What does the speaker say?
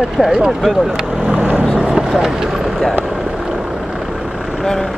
تاعي. تاعي.